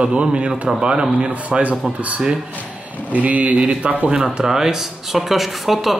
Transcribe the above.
O menino trabalha, o menino faz acontecer. Ele tá correndo atrás. Só que eu acho que falta.